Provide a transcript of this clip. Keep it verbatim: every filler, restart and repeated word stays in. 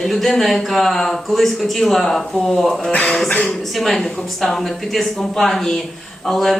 Людина, яка колись хотіла по е, сім- сімейних обставинах піти з компанії, але